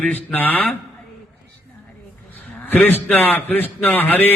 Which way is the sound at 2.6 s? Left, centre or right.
Left.